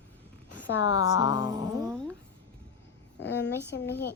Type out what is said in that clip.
สอง เออไม่ใช่ไม่ใช่